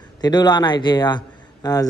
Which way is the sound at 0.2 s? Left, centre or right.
Centre.